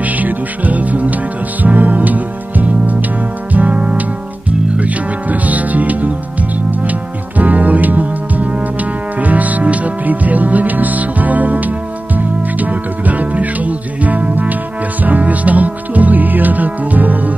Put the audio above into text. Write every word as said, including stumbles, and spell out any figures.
Душевной тоской. Хочу быть настигнут и пойман песни за пределами сон, чтобы, когда пришел день, я сам не знал, кто я такой.